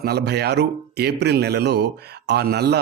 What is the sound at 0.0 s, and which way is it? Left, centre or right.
Speech, right.